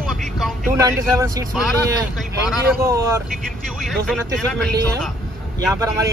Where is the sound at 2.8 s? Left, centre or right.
Centre.